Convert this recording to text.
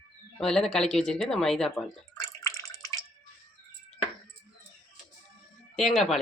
முதல்ல இந்த கலக்கி வச்சுருக்க இந்த மைதா பால், தேங்காய் பால்.